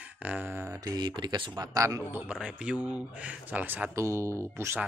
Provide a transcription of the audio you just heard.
Diberi kesempatan untuk mereview salah satu pusat.